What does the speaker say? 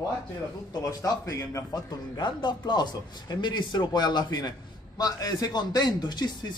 Qua c'era tutto lo staff che mi ha fatto un grande applauso e mi dissero poi alla fine: "Ma sei contento?" Ci dissi: